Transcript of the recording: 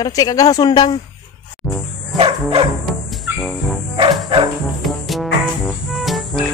Check aga sundang.